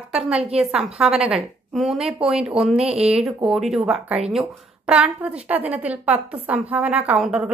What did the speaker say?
ഭക്തർ നൽകിയ സംഭാവനകൾ 3.17 കോടി രൂപ കഴിഞ്ഞു. പ്രാൺ പ്രതിഷ്ഠാ ദിനത്തിൽ 10 സംഭാവനാ കൗണ്ടറുകൾ.